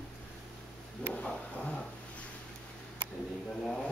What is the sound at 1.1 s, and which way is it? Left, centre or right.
Speech, centre.